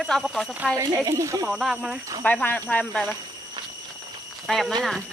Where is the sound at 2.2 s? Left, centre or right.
Centre.